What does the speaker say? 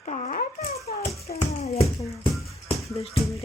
Tata tata. দেখো দুষ্টুমিটা।